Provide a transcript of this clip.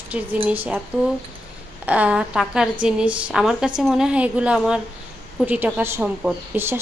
জিনিস, এত টাকার জিনিস, আমার কাছে মনে হয় এগুলো আমার কোটি টাকার সম্পদ, বিশ্বাস।